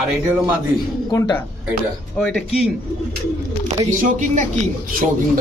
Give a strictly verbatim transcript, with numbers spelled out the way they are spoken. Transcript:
আর এটা হলো মাদি। কোনটা? এটা। ও, এটা কিং। এটা কি শোকিং না কিং? শৌখিন।